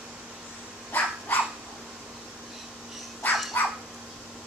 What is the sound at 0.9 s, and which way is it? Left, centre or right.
Cat, left.